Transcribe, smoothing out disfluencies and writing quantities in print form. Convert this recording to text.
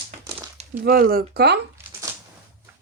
Велика.